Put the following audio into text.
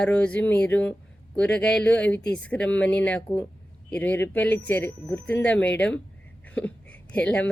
ఆ రోజు మీరు కూరగాయలు అవి తీసుకురమ్మని నాకు 20 రూపాయలు ఇచ్చారు, గుర్తుందా మేడం? ఎలా?